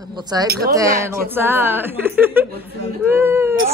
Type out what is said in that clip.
רוצה להתחתן, רוצה.